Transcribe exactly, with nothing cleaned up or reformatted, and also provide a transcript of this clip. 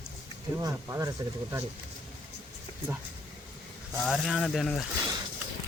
பாதரசக்கட்டு கொட்டாடி. சரியான தேனுங்க.